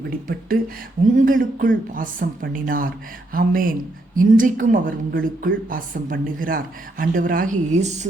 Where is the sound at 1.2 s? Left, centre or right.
Right.